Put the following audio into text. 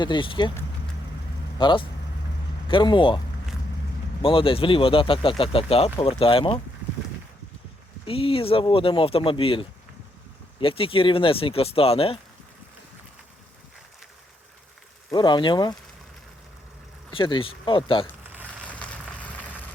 Трішечки. Гаразд. Кермо. Молодець, вліво, да? Так. Повертаємо. І заводимо автомобіль. Як тільки рівнесенько стане. Виравнюємо. Ще трішки. От так.